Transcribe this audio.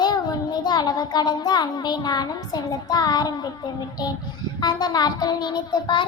உன் மீது அளவு கடந்த அன்பை நானும் செலுத்த ஆரம்பித்து விட்டேன். அந்த நாட்களை நினைத்து பார்.